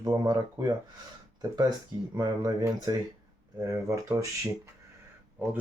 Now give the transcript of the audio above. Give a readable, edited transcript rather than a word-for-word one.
Była marakuja. Te pestki mają najwięcej wartości.